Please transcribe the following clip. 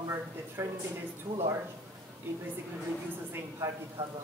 The training data is too large. It basically reduces the impact it has on.